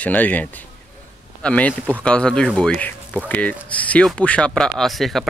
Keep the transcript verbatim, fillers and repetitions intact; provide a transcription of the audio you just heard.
Né, gente? Justamente por causa dos bois, porque se eu puxar pra a cerca